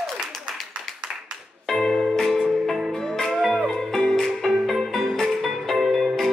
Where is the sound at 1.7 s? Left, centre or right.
Centre.